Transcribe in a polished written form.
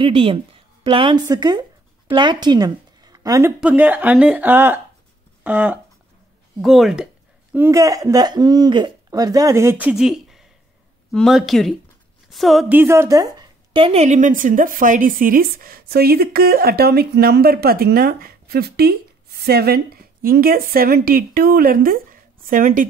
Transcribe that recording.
Iridium, பிளான்ஸுக்கு platinum, அனுப்புங்க அணு ஆ ஆ gold. இங்கே இந்த இங்கு வருதா, அது Hg mercury. So these are the 10 elements in the 5d series. So இதுக்கு அட்டாமிக் நம்பர் பார்த்தீங்கன்னா 57. இங்கே 72லேருந்து 70.